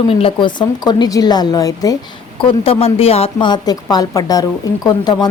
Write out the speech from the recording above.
ఇండ్ల కోసం కొన్ని జిల్లాల్లో అయితే కొంతమంది ఆత్మహత్యకు పాల్పడ్డారు. ఇంకొంతమంది.